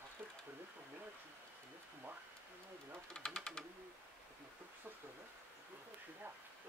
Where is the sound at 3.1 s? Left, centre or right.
Centre.